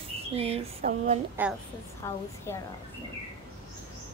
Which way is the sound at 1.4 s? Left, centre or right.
Centre.